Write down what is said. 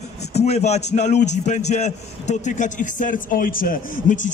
Wpływać na ludzi, będzie dotykać ich serc, Ojcze. My Ci